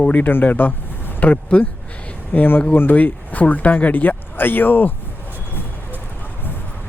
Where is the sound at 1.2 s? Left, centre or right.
Left.